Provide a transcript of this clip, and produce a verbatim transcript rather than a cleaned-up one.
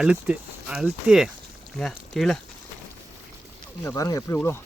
அழுத்து அழுத்தி இங்கே கீழே இங்கே பாருங்கள் எப்படி விழும்.